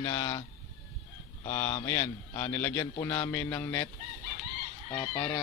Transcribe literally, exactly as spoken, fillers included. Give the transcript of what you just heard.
Na um, ayan, uh, nilagyan po namin ng net uh, para.